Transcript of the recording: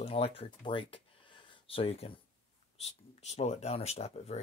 An electric brake, so you can slow it down or stop it very